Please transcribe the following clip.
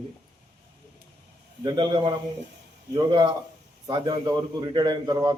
జనరల్గా మనము యోగా సాధ్యమైనంత వరకు రిటైర్డ్ అయిన తర్వాత.